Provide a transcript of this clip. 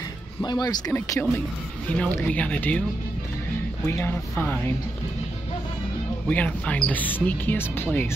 My wife's gonna kill me. You know what we gotta do? We gotta find the sneakiest place.